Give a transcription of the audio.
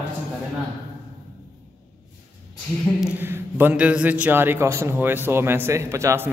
करे ना, ठीक है। बंदे से 4 ही क्वेश्चन हुए 100 में से, 50 में।